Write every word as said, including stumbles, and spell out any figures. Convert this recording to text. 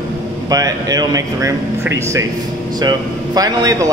but it'll make the room pretty safe. So finally, the